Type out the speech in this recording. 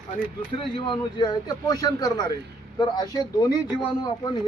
आणि दुसरे जीवाणू जे आहे ते पोषण करणारे. तर असे दोन्ही जीवाणू आपण.